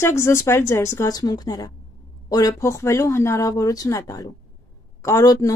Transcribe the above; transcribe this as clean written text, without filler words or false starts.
Զսպել ձեր զգացմունքները։ Օրը փոխվելու հնարավորություն է տալու։ Կարոտն։